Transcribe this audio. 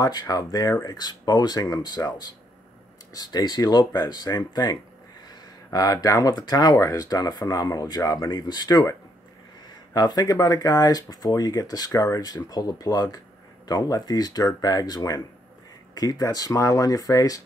Watch how they're exposing themselves. Stacy Lopez, same thing. Down with the Tower has done a phenomenal job, and even Stewart. Now think about it, guys, before you get discouraged and pull the plug. Don't let these dirtbags win. Keep that smile on your face.